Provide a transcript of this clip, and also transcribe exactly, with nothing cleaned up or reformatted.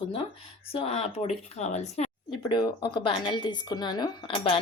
So ఆ పొడికి కావాల్సిన ఇప్పుడు ఒక బాణలు తీసుకున్నాను. ఆ బాణ.